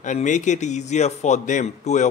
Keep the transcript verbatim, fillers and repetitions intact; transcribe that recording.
and make it easier for them to